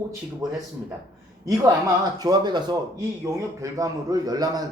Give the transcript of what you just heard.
지급을 했습니다. 이거 아마 조합에 가서 이 용역 결과물을 열람할